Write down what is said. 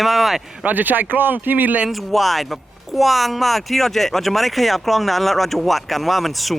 ไม่ไม่เราจะใช้กล้องที่มีเลนส์ wide แบบกว้างมากที่เราจะไม่ได้ขยับกล้องนั้น แล้วเราจะวัดกันว่ามันสู